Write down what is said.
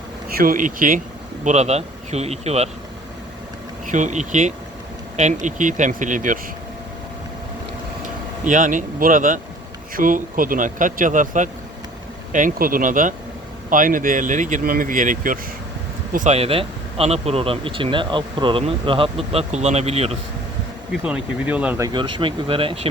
Q2, burada Q2 var. Q2 N2'yi temsil ediyor. Yani burada Q koduna kaç yazarsak N koduna da aynı değerleri girmemiz gerekiyor. Bu sayede ana program içinde alt programı rahatlıkla kullanabiliyoruz. Bir sonraki videolarda görüşmek üzere.